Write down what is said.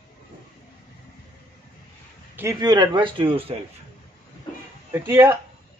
Keep your advice to yourself. এতিয়া।